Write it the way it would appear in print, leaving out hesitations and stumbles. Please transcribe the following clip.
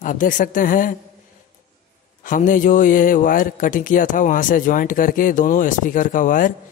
आप देख सकते हैं हमने जो ये वायर कटिंग किया था वहाँ से जॉइंट करके दोनों स्पीकर का वायर।